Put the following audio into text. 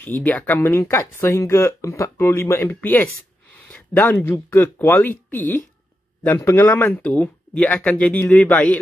Dia akan meningkat sehingga 45 Mbps. Dan juga kualiti dan pengalaman tu dia akan jadi lebih baik.